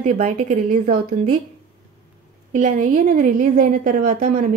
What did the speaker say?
బయటకి రిలీజ్ అవుతుంది. ఇలా నెయ్యి అనేది రిలీజ్ అయిన తర్వాత మనం